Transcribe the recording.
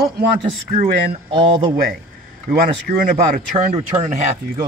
Don't want to screw in all the way. We want to screw in about a turn to a turn and a half. If you go